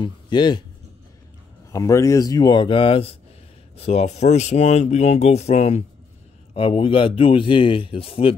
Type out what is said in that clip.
Yeah, I'm ready as you are, guys. So our first one, we're gonna go from, what we gotta do is here is flip.